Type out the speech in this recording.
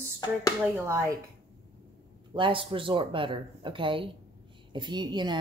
Strictly like last resort butter, okay? If you